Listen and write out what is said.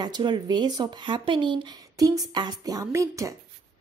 Natural ways of happening, things as they are meant.